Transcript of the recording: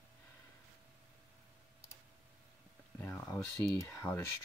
Now I'll see how to